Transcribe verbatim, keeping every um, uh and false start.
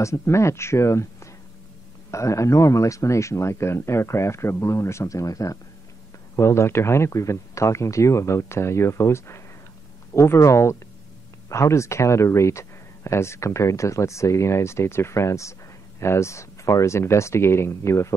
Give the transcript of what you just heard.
Doesn't match uh, a, a normal explanation like an aircraft or a balloon or something like that. Well, Doctor Hynek, we've been talking to you about uh, U F Os. Overall, how does Canada rate as compared to, let's say, the United States or France as far as investigating U F Os?